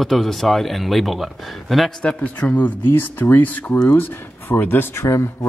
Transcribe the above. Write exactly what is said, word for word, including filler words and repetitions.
Put those aside and label them. The next step is to remove these three screws for this trim.